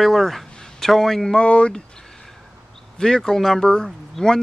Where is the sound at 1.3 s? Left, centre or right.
Left.